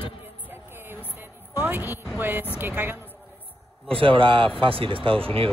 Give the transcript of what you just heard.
Tendencia que usted dijo y pues que caigan los goles. No se habrá fácil Estados Unidos.